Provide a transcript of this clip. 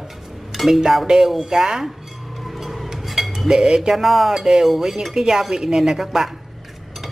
Mình đảo đều cá để cho nó đều với những cái gia vị này nè các bạn.